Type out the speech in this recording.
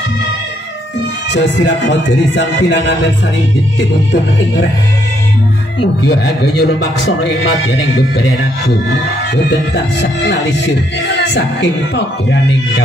Sesirat mojori sang pinangan sarimbit tinuntun ing reh. Mugi aganya lumaksana ing madyaning bebrayan agung boten tansah nalisir saking pageraning.